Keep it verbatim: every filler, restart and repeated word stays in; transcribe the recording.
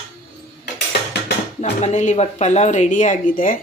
ನಮ್ಮ ಮನೇಲಿ ಇವಾಗ ಪಲಾವ್ ರೆಡಿ ಆಗಿದೆ.